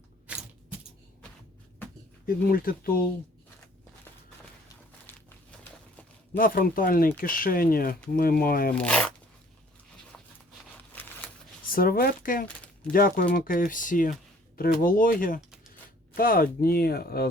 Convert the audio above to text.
Під мультитул. На фронтальній кишені ми маємо серветки. Дякуємо KFC, три вологі та одні.